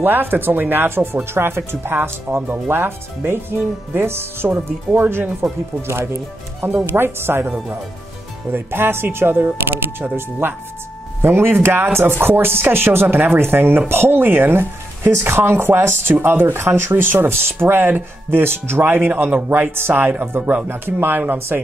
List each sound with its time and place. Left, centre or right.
0.0 s speech: right
2.0 s speech: right
4.5 s speech: right
8.5 s speech: right
20.7 s speech: right